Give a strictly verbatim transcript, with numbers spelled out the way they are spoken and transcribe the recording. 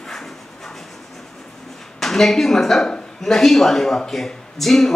Negative मतलब नहीं वाले वाक्य, जिन।